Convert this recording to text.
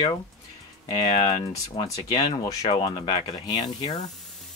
And once again, we'll show on the back of the hand here.